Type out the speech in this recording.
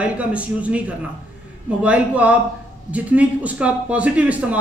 का मिसयूज़ नहीं करना। मोबाइल को आप जितनी उसका पॉजिटिव इस्तेमाल।